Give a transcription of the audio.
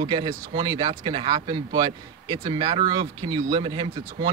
Will get his 20. That's going to happen, but it's a matter of can you limit him to 20?